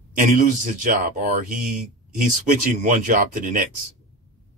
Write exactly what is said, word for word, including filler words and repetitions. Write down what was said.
And he loses his job, or he, he's switching one job to the next.